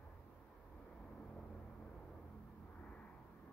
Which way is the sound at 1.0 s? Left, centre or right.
Centre.